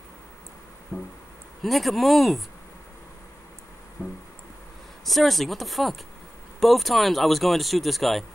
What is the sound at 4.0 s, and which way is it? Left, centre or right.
Music, left.